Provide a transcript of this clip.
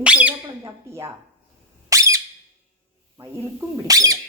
நீ கொய்யாப்பழம் சாப்பிட்டியா? மயிலுக்கும் பிடிக்கலை.